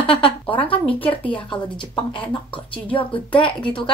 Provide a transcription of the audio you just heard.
Orang kan mikir tuh ya kalau di Jepang enak gajinya gede gitu kan.